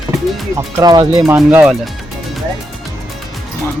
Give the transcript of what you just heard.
11 वाजले, मानगाव आलं.